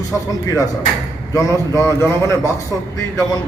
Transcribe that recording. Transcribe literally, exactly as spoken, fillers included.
সুশাসন ফিরে আসা, জন জন- জনগণের বাকশক্তি যেমন।